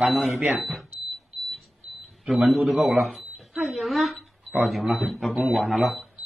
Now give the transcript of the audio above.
翻动一遍，这温度都够了。报警了！报警了，都不用管它了。